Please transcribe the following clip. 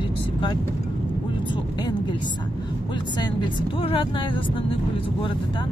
Пересекать улицу Энгельса. Улица Энгельса тоже одна из основных улиц города, да.